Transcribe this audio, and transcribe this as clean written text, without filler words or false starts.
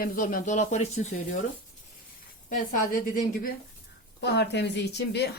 Temiz olmayan dolaplar için söylüyorum. Ben sadece dediğim gibi bahar temizliği için bir